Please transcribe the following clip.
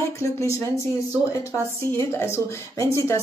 Glücklich, wenn sie so etwas sieht. Also wenn sie das